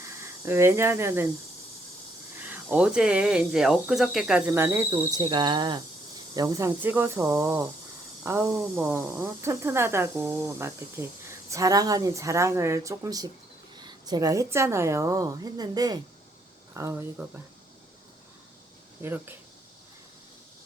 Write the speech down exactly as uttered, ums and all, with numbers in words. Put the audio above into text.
왜냐하면은 어제 이제 엊그저께까지만 해도 제가 영상 찍어서 아우 뭐 어, 튼튼하다고 막 이렇게 자랑 아닌 자랑을 조금씩 제가 했잖아요. 했는데 아우 이거 봐. 이렇게.